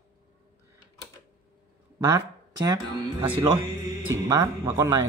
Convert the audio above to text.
Bass, chép, à xin lỗi, chỉnh bass. Và con này.